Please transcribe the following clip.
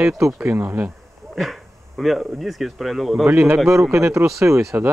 YouTube кину, глянь. У меня диск есть про НЛО. Блін, якби руки не трусилися, да?